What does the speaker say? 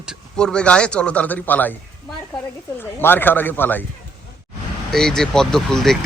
পড়বে গায়ে, চলো তাড়াতাড়ি পালাই, মার খাওয়ার আগে চলে যাই। মার খাওয়ার আগে পালাই। এই যে পদ্ম ফুল দেখতে।